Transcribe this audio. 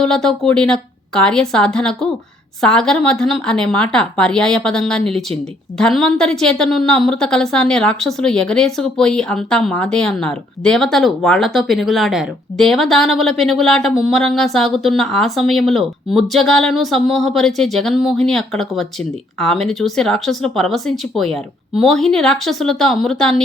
లతో కూడిన కార్యసాధనకు సాగరమథనం అనే మాట పర్యాయపదంగా నిలిచింది. ధన్వంతరి చేతనున్న అమృత కలశాన్ని రాక్షసులు ఎగరేసుకుపోయి అంతా మాదే అన్నారు. దేవతలు వాళ్లతో పెనుగులాడారు. దేవదానవుల పెనుగులాట ముమ్మరంగా సాగుతున్న ఆ సమయంలో ముజ్జగాలను సమ్మోహపరిచే జగన్మోహిని అక్కడకు వచ్చింది. ఆమెను చూసి రాక్షసులు పరవశించిపోయారు. మోహిని రాక్షసులతో అమృతాన్ని